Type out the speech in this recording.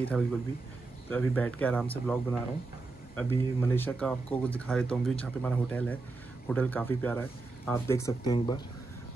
था बिल्कुल भी। तो अभी बैठ के आराम से ब्लॉग बना रहा हूँ। अभी मलेशिया का आपको कुछ दिखा देता हूँ भी, जहाँ पे हमारा होटल है। होटल काफ़ी प्यारा है, आप देख सकते हैं एक बार।